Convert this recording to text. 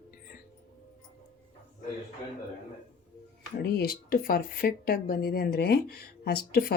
ನೋಡಿ, ಎಷ್ಟು ಪರ್ಫೆಕ್ಟಾಗಿ ಬಂದಿದೆ ಅಂದರೆ ಅಷ್ಟು.